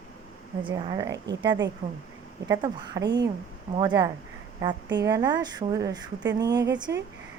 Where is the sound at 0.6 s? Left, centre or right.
Centre.